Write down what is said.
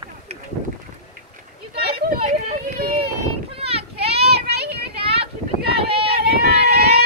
You got it, 14. Come on, kid. Right here now. Keep it going. You got it.